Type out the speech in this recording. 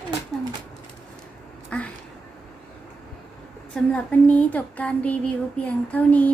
อ่ะ สำหรับวันนี้จบการรีวิวเพียงเท่านี้